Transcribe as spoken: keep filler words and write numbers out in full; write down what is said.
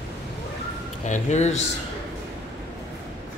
And here's